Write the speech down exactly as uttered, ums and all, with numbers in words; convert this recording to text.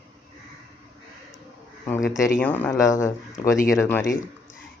உங்களுக்கு தெரியும் நல்லா கொதிக்கிறது மாதிரி.